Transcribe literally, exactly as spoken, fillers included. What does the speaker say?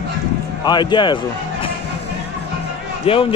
Hai, Gesu. Geo.